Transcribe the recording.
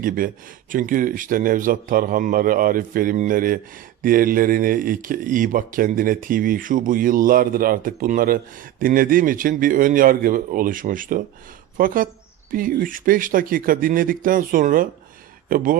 Gibi. Çünkü işte Nevzat Tarhanları, Arif Verimleri, diğerlerini, İyi Bak Kendine TV, şu bu yıllardır artık bunları dinlediğim için bir ön yargı oluşmuştu. Fakat bir 3-5 dakika dinledikten sonra ya bu